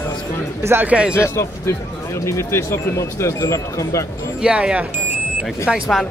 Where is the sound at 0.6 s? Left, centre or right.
Right.